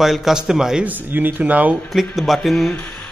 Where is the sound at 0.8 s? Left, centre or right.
Right.